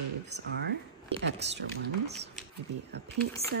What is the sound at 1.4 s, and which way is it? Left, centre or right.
Speech, right.